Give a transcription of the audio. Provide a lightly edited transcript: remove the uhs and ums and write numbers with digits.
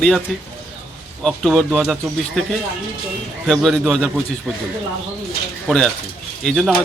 আছে অক্টোবর 2024 থেকে ফেব্রুয়ারি 2025 পর্যন্ত পড়ে আছে। এই জন্য।